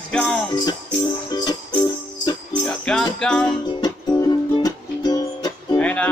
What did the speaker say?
Gone. You're gone, gone. And